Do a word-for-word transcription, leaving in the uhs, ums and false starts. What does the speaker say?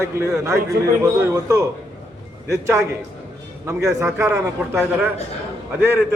ನಾಯಕರಿರ್ಬೋದು, ಇವತ್ತು ಹೆಚ್ಚಾಗಿ ನಮಗೆ ಸಹಕಾರನ ಕೊಡ್ತಾ ಇದ್ದಾರೆ. ಅದೇ ರೀತಿ.